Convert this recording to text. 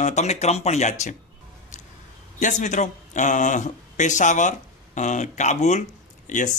તમને ક્રમ પણ યાદ છે. યસ મિત્રો, પેશાવર, કાબુલ, યસ.